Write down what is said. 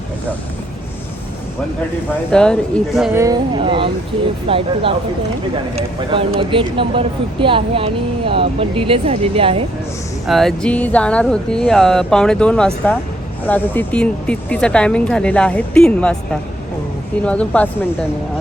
तर इथे आमची फ्लाईट तर दाखवते, पण गेट नंबर 50 आहे आणि पण डिले झालेली आहे. जी जाणार होती 1:45 वाजता, पण आता ती तिचा टायमिंग झालेला आहे 3 वाजता, 3 वाजून 5 मिनिटांनी.